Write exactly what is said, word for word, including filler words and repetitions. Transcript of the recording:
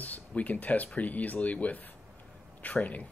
We can test pretty easily with training.